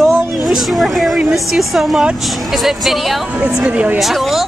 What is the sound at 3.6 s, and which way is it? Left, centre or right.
Speech, centre.